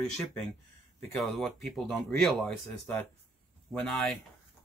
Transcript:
Shipping, because what people don't realize is that when I